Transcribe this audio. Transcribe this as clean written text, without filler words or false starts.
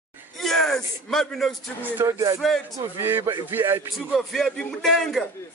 Yes, Mabinox. Straight. Straight. Ku VIP. Tuko VIP mudenga.